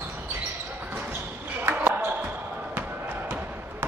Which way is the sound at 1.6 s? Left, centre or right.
Right.